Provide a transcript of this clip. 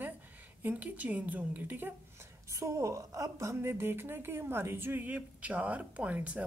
इनकी चेन्स होंगी, ठीक है। सो अब हमने देखना है कि हमारी जो ये चार पॉइंट्स हैं।